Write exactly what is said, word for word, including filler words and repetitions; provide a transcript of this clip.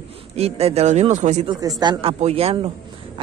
Y de los mismos jovencitos que están apoyando.